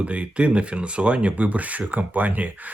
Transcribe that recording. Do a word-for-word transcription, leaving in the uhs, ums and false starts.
Буде йти на фінансування виборчої кампанії.